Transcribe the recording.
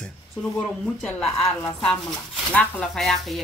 Sunu borom muccal la, aar la, sàmm la, làq la fa yàq.